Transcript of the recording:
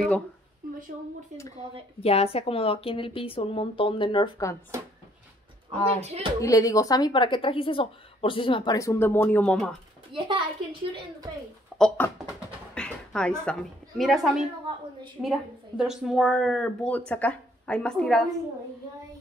Digo, Ya se acomodó aquí en el piso un montón de Nerf guns. Ay, y le digo: "Sammy, ¿para qué trajiste eso?". "Por si se me aparece un demonio, mamá". Yeah, I can shoot it in the face. Oh, ah. Ay, Sammy. Mira, Sammy. Mira, there's more bullets acá. Hay más tiradas.